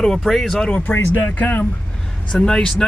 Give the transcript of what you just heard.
Auto Appraise, autoappraise.com. It's a nice,